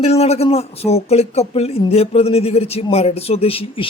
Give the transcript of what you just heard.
നടക്കുന്ന സോക്കളി കപ്പിൽ ഇന്ത്യയെ പ്രതിനിധീകരിച്ച് മരട് സ്വദേശി.